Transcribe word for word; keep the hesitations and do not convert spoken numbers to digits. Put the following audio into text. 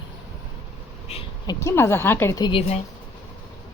કેમ આજે હાકડી થઈ ગઈ છે?